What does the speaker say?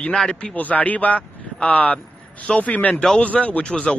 United People's Arriba, Sophie Mendoza, which was a